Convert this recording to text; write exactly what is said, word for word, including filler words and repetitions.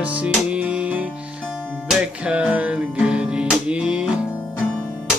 سی بە کارگەری.